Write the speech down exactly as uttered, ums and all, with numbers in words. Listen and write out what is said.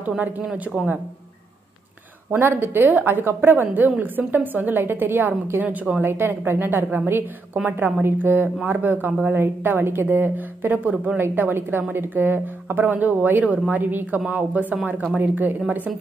ஒன்றா இருக்கீங்கன்னு வச்சுக்கோங்க. உணர்ந்துட்டு அதுக்கப்புறம் வந்து உங்களுக்கு சிம்டம்ஸ் வந்து லைட்டாக தெரிய ஆரம்பிக்குதுன்னு வச்சுக்கோங்க. லைட்டாக எனக்கு ப்ரெக்னெண்ட்டாக இருக்கிற மாதிரி குமட்டுற மாதிரி இருக்குது, மார்பக காம்புகள் லைட்டாக வலிக்குது, பிறப்புறுப்பும் லைட்டாக வலிக்கிற மாதிரி இருக்குது, அப்புறம் வந்து வயிறு ஒரு மாதிரி வீக்கமாக உபசமாக இருக்க மாதிரி இருக்குது. இந்த மாதிரி சிம்டம்ஸ்.